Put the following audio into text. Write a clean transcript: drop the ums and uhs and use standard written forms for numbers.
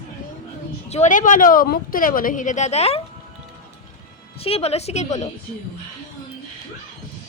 জোরে বলো, মুখ তুলে বলো। হিরে দাদা, শিখে বলো, শিখে বলো।